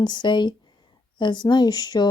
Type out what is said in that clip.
Сенсей. Знаю, що